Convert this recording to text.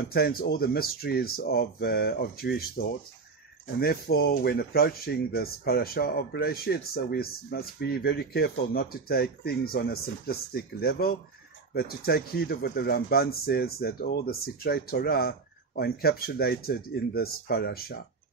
Contains all the mysteries of Jewish thought. And therefore, when approaching this parasha of Bereishit, so we must be very careful not to take things on a simplistic level, but to take heed of what the Ramban says, that all the Sitrei Torah are encapsulated in this parasha.